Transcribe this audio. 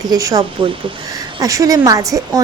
ধীরে সব বলবো। আসলে মাঝে।